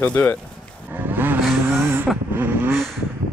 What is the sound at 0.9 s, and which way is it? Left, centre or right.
Vehicle, right.